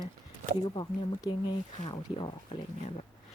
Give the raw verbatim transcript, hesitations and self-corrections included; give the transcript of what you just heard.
บีก็บอกเนี่ยเมื่อกี้ไงข่าวที่ออกอะไรเงี้ยแบบ